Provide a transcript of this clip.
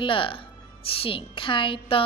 了，请开灯。